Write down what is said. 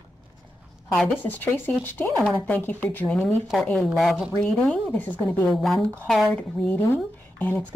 Hi, this is Tracy HD, and I want to thank you for joining me for a love reading. This is going to be a one-card reading, and it's